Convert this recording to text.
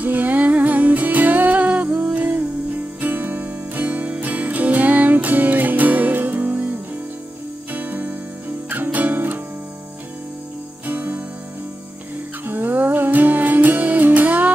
The empty of wind, the empty of wind. Oh, I need now.